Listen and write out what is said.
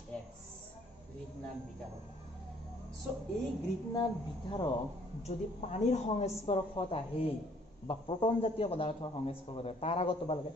X, গ্ৰিগনাৰ্ড বিকাৰক। চ' এই গ্ৰিগনাৰ্ড বিকাৰক যদি পানীৰ সংস্পৰ্শত আহে বা প্ৰটন জাতীয় পদাৰ্থৰ সংস্পৰ্শত আহে, তাৰ আগত তোমালোকে।